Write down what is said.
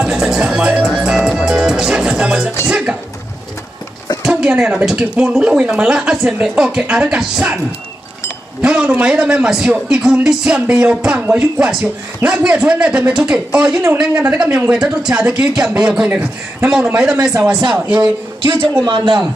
Shika. Tũngĩanĩa na mĩtũkĩ. Mũndũ ũla wĩna malaa asembe oke haraka sana. Na maũndũ maitha me maseo, ikundi syambĩĩe ũpangwa yu kwasyo. Nakwĩa tũendete mĩtũkĩ, oyu nĩ ũnenga ndatĩka 30 kyathĩ kĩĩ kyambĩĩe kwĩnĩka. Na maũndũ maitha me sawa sawa. Ĩĩ, kĩu kyo ngũmantha.